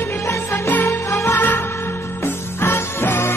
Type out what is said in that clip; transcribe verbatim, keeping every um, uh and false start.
Mi pensamiento va.